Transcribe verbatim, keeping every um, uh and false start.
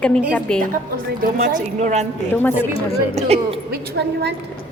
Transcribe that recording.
Kaming kape. Too much ignorante. Too much ignorant. To, which one you want?